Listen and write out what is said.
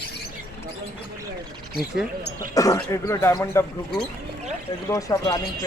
নিচে? এগুলো ডায়মন্ড ডাব ঘুঘু, এগুলো সব রানিং।